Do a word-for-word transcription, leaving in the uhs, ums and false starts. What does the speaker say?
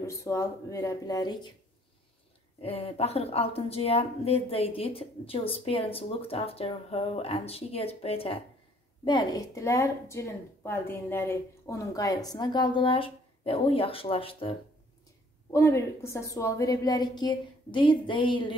Bir sual verə bilərik. E, baxırıq altıncıya. Did they did? Jill's parents looked after her and she get better. Bəli, etdilər. Jillin valideynləri onun qayğısına qaldılar və o yaxşılaşdı. Ona bir qısa sual verə bilərik ki, did they